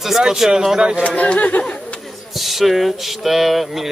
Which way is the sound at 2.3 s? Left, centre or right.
Centre.